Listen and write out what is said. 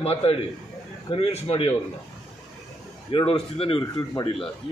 ಮಾತಾಡಿ, ಕನ್ವಿನ್ಸ್ ಮಾಡಿ ಅವ್ರನ್ನ. 2 ವರ್ಷದಿಂದ ನೀವು ರಿಕ್ರೂಟ್ ಮಾಡಿಲ್ಲ.